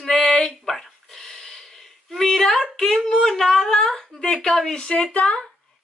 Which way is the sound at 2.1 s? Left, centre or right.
Centre.